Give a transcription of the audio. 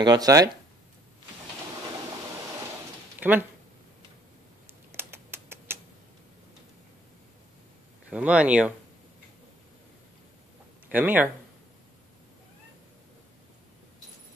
Go outside? Come on. Come on, you. Come here.